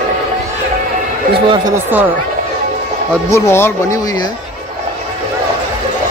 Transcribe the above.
इस प्रकार से दोस्तों अद्भुत माहौल बनी हुई है।